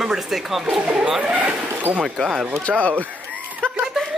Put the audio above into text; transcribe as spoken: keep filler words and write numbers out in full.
Remember to stay calm and keep moving on. Oh my god, watch out.